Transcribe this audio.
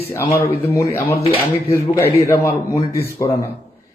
আমার যে আমি ফেসবুক আইডি, এটা আমার মনিটাইজ করা না।